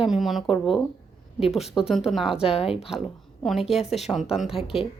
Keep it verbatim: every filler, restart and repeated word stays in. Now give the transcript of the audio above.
আমি মনে করব ডিভোর্স পর্যন্ত না যাওয়াই ভালো। অনেকেই আছে সন্তান থাকে।